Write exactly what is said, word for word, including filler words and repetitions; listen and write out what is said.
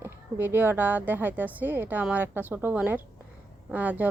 ভিডিওটা দেখাইতেছি, এটা আমার একটা ছোটো বোনের।